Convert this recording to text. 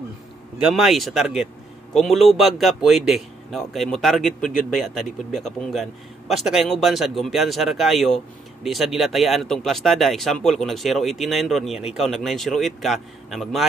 Gamay sa target. Kung mulubag ka, pwede, no? Kay mo target pud gyud baya ta, di pud biya kapunggan. Basta kay ang uban sad kumpiyansa ra kayo, di sa nila tayaan atong plastada. Example, kung nag 089 ron niya, ikaw nag 908 ka na magmahay.